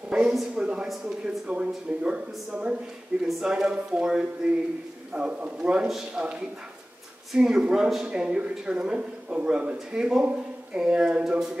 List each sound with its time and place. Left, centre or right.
0.1 s a sound: centre
0.6 s a man's voice: centre
5.9 s speech: centre
7.3 s a man's voice: centre